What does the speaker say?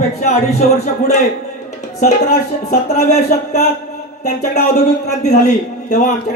पेक्षा 250 वर्ष पुढे 17व्या शतकात त्यांच्याकडे औद्योगिक क्रांती झाली, तेव्हा आमच्याकडे.